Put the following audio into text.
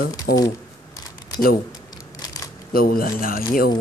U, lu. Lu là L với U.